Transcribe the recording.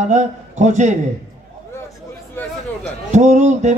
Kocaeli. Tuğrul Demir.